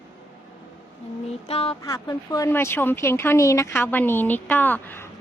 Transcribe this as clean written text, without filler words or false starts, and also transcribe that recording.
วันนี้ก็พาเพื่อนๆมาชมเพียงเท่านี้นะคะ วันนี้นี่ก็